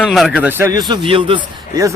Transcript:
Arkadaşlar Yusuf Yıldız.